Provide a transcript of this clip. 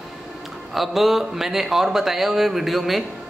अब मैंने और बताया हुआ है वीडियो में।